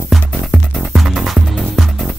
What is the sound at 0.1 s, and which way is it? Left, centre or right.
Music, centre.